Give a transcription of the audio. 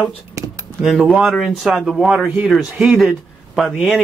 And then the water inside the water heater is heated by the